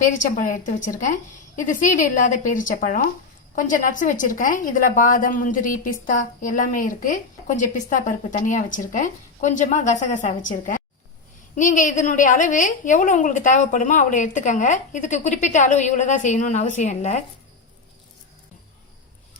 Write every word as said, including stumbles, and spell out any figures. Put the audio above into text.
பேரிச்சம்பழம் எடுத்து வச்சுருக்கேன். இது சீடு இல்லாத பேரிச்சம்பழம். கொஞ்சம் நட்ஸ் வச்சுருக்கேன். இதில் பாதாம், முந்திரி, பிஸ்தா எல்லாமே இருக்குது. கொஞ்சம் பிஸ்தா பருப்பு தனியாக வச்சுருக்கேன். கொஞ்சமாக கசகசா வச்சுருக்கேன். நீங்கள் இதனுடைய அளவு எவ்வளோ உங்களுக்கு தேவைப்படுமோ அவ்வளோ எடுத்துக்கோங்க. இதுக்கு குறிப்பிட்ட அளவு இவ்வளோ தான் செய்யணும்னு அவசியம் இல்லை.